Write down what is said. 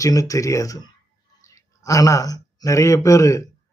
தெரியாது. ஆனால் நிறைய பேர்.